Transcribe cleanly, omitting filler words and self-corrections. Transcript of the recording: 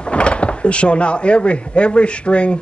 So now every string